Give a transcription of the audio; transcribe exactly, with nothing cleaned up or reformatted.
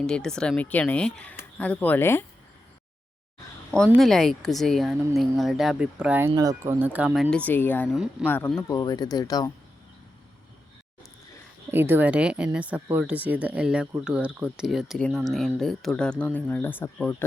വേണ്ടിയിട്ട് ശ്രമിക്കണേ. അതുപോലെ ഒന്ന് ലൈക്ക് ചെയ്യാനും നിങ്ങളുടെ അഭിപ്രായങ്ങളൊക്കെ ഒന്ന് കമൻറ്റ് ചെയ്യാനും മറന്നു പോവരുത് കേട്ടോ. ഇതുവരെ എന്നെ സപ്പോർട്ട് ചെയ്ത എല്ലാ കൂട്ടുകാർക്കും ഒത്തിരി ഒത്തിരി നന്ദിയുണ്ട്. തുടർന്ന് നിങ്ങളുടെ സപ്പോർട്ട്.